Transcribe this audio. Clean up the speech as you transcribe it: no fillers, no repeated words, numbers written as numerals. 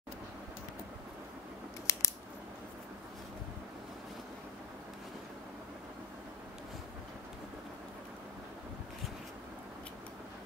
(no speech)